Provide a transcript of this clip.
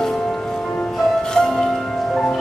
(no speech)